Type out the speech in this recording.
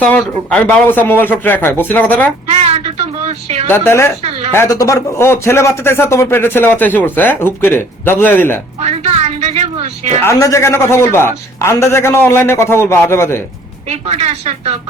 আমি বারবার বলছি মোবাইল সব ট্র্যাক হয়, বলছি না কথাটা? হ্যাঁ, ওটা তো বলছি, ও তো তাহলে বলছিল। হ্যাঁ, তো তোমার ও ছেলে বাচ্চা চাইছে, তোমার পেটে ছেলে বাচ্চা এসে পড়ছে, হ্যাঁ, হুপ করে জাদু যায় দিলা। ওটা তো আন্দাজে বলছি। আন্দাজে কেন কথা বলবা? আন্দাজে কেন অনলাইনে কথা বলবা আজে বাজে? রিপোর্ট আছে তো।